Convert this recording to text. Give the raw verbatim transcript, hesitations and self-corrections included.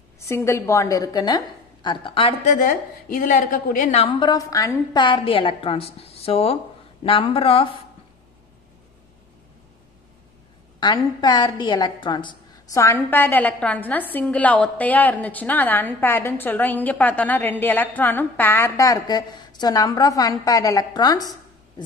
Single bond இருக்குன்னு அர்த்தம். அடுத்தது இதுல இருக்கக்கூடிய number of unpaired electrons. So number of unpaired electrons. So unpaired எலக்ட்ரான்ஸ்னா சிங்கிளா ஒத்தையா இருந்துச்சுன்னா அது அன்பேர்டுன்னு சொல்றோம். இங்க பார்த்தோம்னா ரெண்டு எலக்ட்ரானும் பேர்டா இருக்கு. So number of unpaired electrons.